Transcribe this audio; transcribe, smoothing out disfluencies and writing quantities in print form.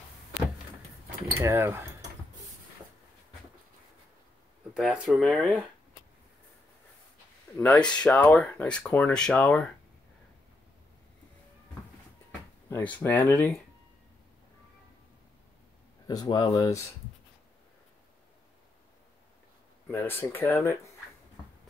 You have the bathroom area. Nice shower, nice corner shower. Nice vanity, as well as medicine cabinet.